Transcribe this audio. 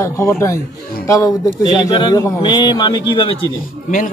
খবরটা নেই। তারপর দেখতেছি এরকম। মেয়ে মামি কিভাবে চিনে? মেন।